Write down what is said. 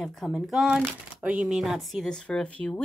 Have come and gone, or you may not see this for a few weeks.